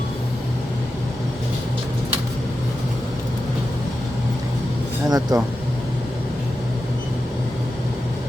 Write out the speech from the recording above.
Ano to?